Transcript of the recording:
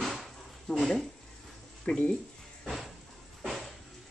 നമ്മുടെ പിടി.